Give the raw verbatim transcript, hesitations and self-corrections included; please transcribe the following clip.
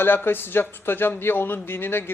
Alakayı sıcak tutacağım diye onun dinine.